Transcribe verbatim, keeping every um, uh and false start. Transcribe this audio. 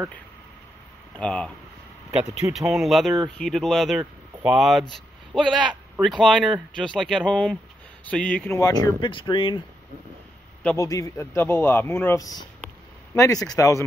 Uh, got the two-tone leather, heated leather, quads. Look at that recliner, just like at home. So you can watch your big screen. Double D, uh, double uh, moonroofs, ninety-six thousand.